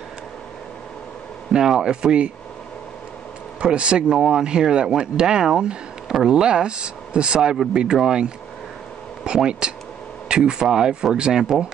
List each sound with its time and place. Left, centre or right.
1.5 s speech: centre
3.6 s speech: centre